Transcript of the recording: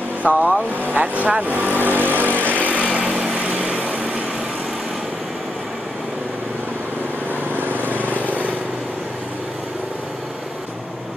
2 Action.